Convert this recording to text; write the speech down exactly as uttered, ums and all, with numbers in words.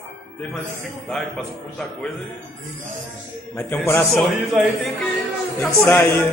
Teve uma dificuldade, passou por muita coisa e Mas tem um esse coração. Sorriso aí tem que Tem que sair.